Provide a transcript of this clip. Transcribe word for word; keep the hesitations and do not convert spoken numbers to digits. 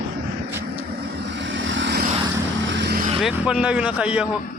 Break પણ નવી નખાઈ હો.